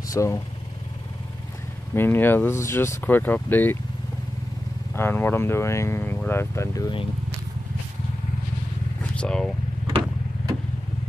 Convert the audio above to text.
So, I mean, yeah, this is just a quick update on what I'm doing, what I've been doing. So,